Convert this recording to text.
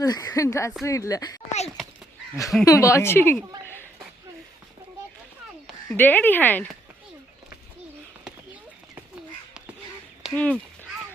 ட்ரெஸ்ஸும் இல்லை. Watching daddy hand.